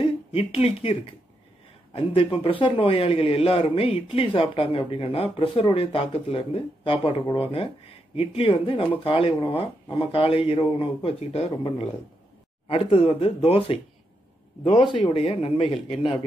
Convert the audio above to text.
இட்லிக்கு இருக்குது. அந்த இப்போ ப்ரெஷர் நோயாளிகள் எல்லாருமே இட்லி சாப்பிட்டாங்க அப்படின்னா ப்ரெஷருடைய தாக்கத்திலேருந்து காப்பாற்றப்படுவாங்க. இட்லி வந்து நம்ம காலை உணவாக, நம்ம காலை இரவு உணவுக்கு வச்சுக்கிட்டா ரொம்ப நல்லது. அடுத்தது வந்து தோசை. தோசையுடைய நன்மைகள் என்ன?